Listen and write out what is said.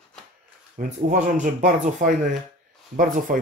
Więc uważam, że bardzo fajny, bardzo fajny.